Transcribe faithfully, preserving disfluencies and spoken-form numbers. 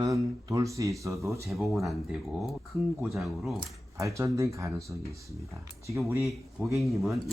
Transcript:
돌 수 있어도 재봉은 안 되고 큰 고장으로 발전된 가능성이 있습니다. 지금 우리 고객님은